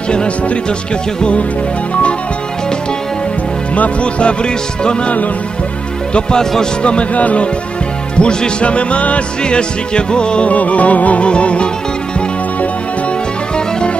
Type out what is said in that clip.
Ένας τρίτος κι όχι εγώ. Μα πού θα βρεις τον άλλον, το πάθος το μεγάλο που ζήσαμε μαζί εσύ κι εγώ.